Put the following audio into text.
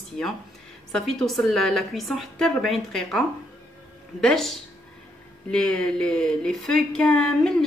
صافي توصل la cuisson حتى 40 دقيقة باش les feuilles كامل.